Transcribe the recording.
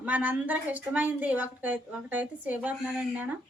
మనందరికి ఇష్టమైంది ఒకటైతే చేయబోతున్నానండి నేను.